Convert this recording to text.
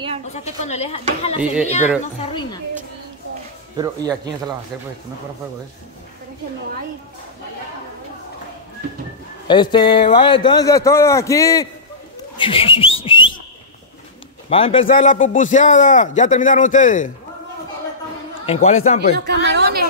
O sea que cuando deja la semilla no se arruina. Pero, ¿y a quién se la va a hacer? Pues esto no es para fuego, ¿eh? Pero es que no hay. Vaya, entonces todos aquí. Va a empezar la pupuseada. ¿Ya terminaron ustedes? ¿En cuál están, pues? En los camarones.